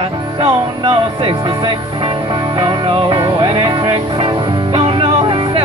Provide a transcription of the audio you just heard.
Don't know 6 to 6, don't know any tricks, don't know.